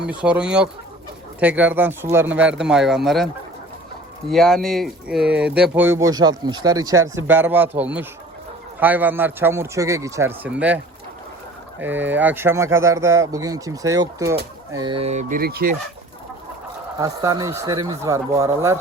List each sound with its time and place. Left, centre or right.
0.0 s speech: centre
4.3 s speech: centre
11.8 s speech: centre; by 15.7 s right
17.0 s speech: centre